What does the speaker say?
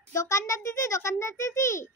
দোকানদার দিদি, দোকানদার দিদি।